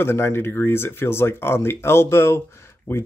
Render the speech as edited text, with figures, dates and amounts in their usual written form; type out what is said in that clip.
Than 90 degrees, it feels like on the elbow. We